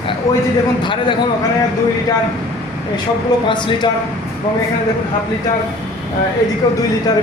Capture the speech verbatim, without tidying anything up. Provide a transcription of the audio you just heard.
ওই যে দেখুন ধারে দেখুন ওখানে দুই লিটার, এই সবগুলো পাঁচ লিটার, এবং এখানে দেখুন হাফ লিটার, এদিকেও দুই লিটার।